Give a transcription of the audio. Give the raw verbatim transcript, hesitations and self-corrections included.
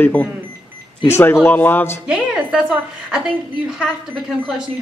People? Mm-hmm. You save a lot of lives? Yes, that's why I think you have to become close and you